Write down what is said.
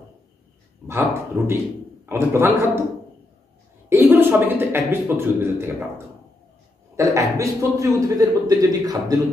ভাত, রুটি আমাদের প্রধান খাদ্য, এইগুলো সবই কিন্তু একবীজপত্রী উদ্ভিদের থেকে প্রাপ্ত। তাহলে একবীজপত্রী উদ্ভিদের মধ্যে যদি খাদ্যের